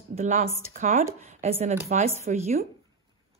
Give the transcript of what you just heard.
The last card as an advice for you.